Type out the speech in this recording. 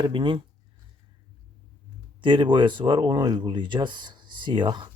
Derby'nin deri boyası var. Onu uygulayacağız. Siyah.